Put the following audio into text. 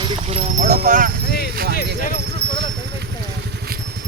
ನೋಡಪ್ಪ.